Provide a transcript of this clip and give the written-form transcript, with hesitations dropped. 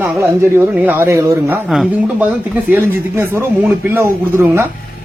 அகலம் 5 அடி வரும், நீளம் 6 ஏழு வருங்கண்ணா. இது மட்டும் பாத்தீங்கன்னா thickness 7 inch thickness வரும். 3 பில்லோ கொடுத்துருவாங்கண்ணா.